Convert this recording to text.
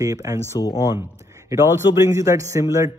Shape and so on. It also brings you that similar